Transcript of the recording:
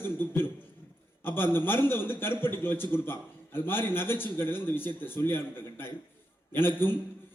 துப்பிடும். அப்போ அந்த மருந்தை வந்து கருப்பட்டிக்குள்ள வச்சு கொடுப்பாங்க. அது மாதிரி நகைச்சுவை கடையில் இந்த விஷயத்தை சொல்லி ஆகணுன்ற கட்டாயம் எனக்கும்.